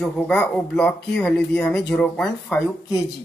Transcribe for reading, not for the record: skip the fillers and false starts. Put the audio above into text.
जो होगा वो ब्लॉक की वैल्यू दी है हमें 0.5 kg।